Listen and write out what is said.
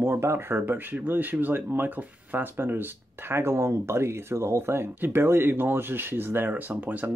More about her, but she was like Michael Fassbender's tag-along buddy through the whole thing. He barely acknowledges she's there at some points, and